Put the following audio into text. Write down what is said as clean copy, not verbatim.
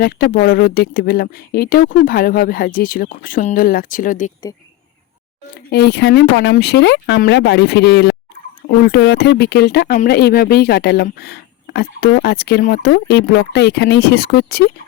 একটা বড় রথ দেখতে পেলাম, এইটাও খুব ভালোভাবে সাজিয়েছিল, খুব সুন্দর লাগছিল দেখতে। এইখানে প্রণাম সেরে আমরা বাড়ি ফিরে এলাম। উল্টো রথের বিকেলটা আমরা এইভাবেই কাটালাম। আর তো আজকের মতো এই ব্লগটা এখানেই শেষ করছি।